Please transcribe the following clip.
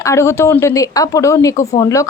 అడుగుతూ ఉంటుంది. అప్పుడు నీకు ఫోన్లో